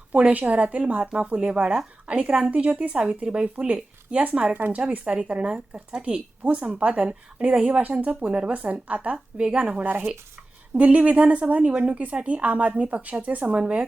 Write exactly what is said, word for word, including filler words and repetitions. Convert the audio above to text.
पुणे शहरातील महात्मा फुले वाडा आणि क्रांतीज्योती सावित्रीबाई फुले या स्मारकांच्या विस्तारीकरणासाठी भूसंपादन आणि रहिवाशांचं पुनर्वसन आता वेगानं होणार आहे. दिल्ली विधानसभा निवडणुकीसाठी आम आदमी पक्षाचे समन्वयक.